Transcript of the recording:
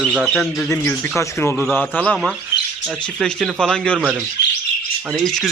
Zaten dediğim gibi birkaç gün oldu daha atalı ama çiftleştiğini falan görmedim. Hani içgüdü.